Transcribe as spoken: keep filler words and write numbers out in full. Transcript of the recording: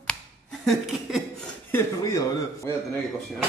El ruido, boludo. Voy a tener que cocinar.